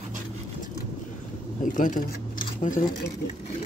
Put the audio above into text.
はい、行かないと。行かないと。